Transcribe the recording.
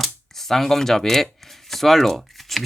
쌍검자배, 스왈로.